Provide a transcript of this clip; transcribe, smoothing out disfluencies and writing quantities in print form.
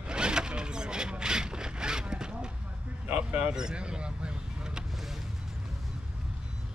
Up boundary.